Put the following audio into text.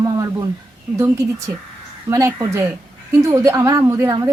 আমার বোন ধমকি দিচ্ছে, মানে এক পর্যায়ে। কিন্তু ওদের আমার আম্মুদের আমাদের।